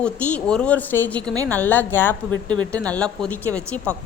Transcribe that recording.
ஊற்றி ஒரு ஒரு ஸ்டேஜுக்குமே நல்லா கேப் விட்டு விட்டு நல்லா கொதிக்க வச்சு.